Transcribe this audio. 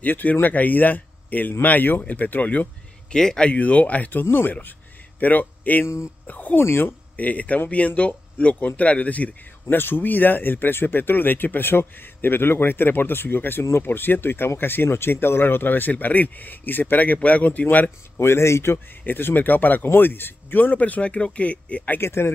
Ellos tuvieron una caída en mayo, el petróleo, que ayudó a estos números. Pero en junio estamos viendo lo contrario, es decir, una subida del precio del petróleo. De hecho, el precio del petróleo con este reporte subió casi un 1% y estamos casi en $80 otra vez el barril. Y se espera que pueda continuar. Como ya les he dicho, este es un mercado para commodities. Yo en lo personal creo que hay que tener